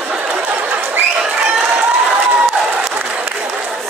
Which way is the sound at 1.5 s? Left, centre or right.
Right.